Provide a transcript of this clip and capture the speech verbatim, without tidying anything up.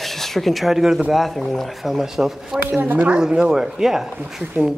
Just freaking tried to go to the bathroom and then I found myself in the Were you in the park? middle of nowhere. Yeah, in the freaking